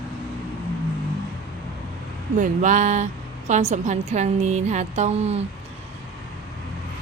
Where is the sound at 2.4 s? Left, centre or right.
Right.